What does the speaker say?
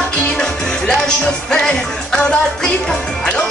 Là je fais un bad trip. Alors.